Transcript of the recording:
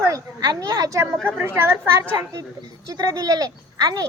होईल. आणि ह्याच्या मुखपृष्ठावर फार छान चित्र दिलेले आणि.